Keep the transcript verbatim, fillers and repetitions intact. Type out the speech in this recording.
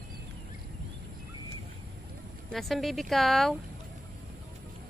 Nasaan baby cow?